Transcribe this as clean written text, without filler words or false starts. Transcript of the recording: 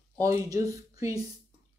Or you just squeeze.